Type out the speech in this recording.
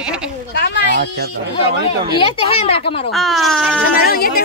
Ah, qué está bonito. Y este es hembra, camarón. Ah. Camarón, y este.